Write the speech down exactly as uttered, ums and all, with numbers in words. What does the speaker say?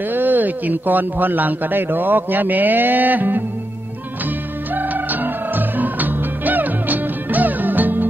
ด้อกินก่อนพรหลังก็ได้ดอกยะแม่